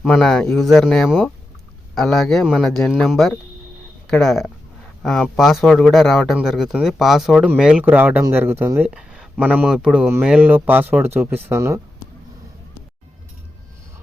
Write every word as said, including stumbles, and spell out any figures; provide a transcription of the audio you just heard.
మన user name, అలాగే మన జెన్ నెంబర్, ఇక్కడ పాస్వర్డ్ కూడా రావటం జరుగుతుంది. పాస్వర్డ్ మెయిల్కు రావడం జరుగుతుంది. మనము ఇప్పుడు మెయిల్లో పాస్వర్డ్ చూపిస్తాను.